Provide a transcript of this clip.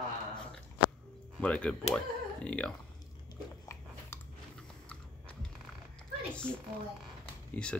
What a good boy. There you go. What a cute boy. He's such